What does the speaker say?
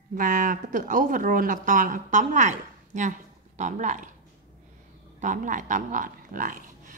Và cái từ overall là toàn tóm lại nha, tóm lại, tóm lại, tóm gọn lại.